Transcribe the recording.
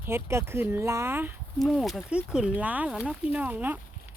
เห็ดก็ขึ้นลาหมู่ก็คือขึ้นลาแล้วเนาะพี่น้องเนาะ